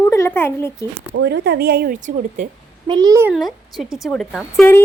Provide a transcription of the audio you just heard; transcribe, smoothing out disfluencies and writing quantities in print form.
ചൂടുള്ള പാനിലേക്ക് ഓരോ തവിയായി ഒഴിച്ചു കൊടുത്ത് മെല്ലെ ഒന്ന് ചുറ്റിച്ചു കൊടുക്കാം. ചെറിയ